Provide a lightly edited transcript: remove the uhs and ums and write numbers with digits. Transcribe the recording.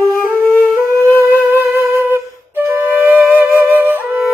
(no speech)